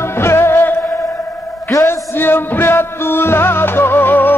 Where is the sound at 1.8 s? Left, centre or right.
Left.